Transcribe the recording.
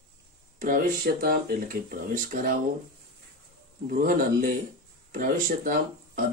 પ્રવેશ્યતામ એટલે કે પ્રવેશ કરાવો. બૃહનલ્લે પ્રવેશ્યતામ.